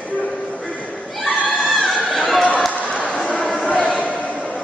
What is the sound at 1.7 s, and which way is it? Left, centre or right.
Chatter, centre.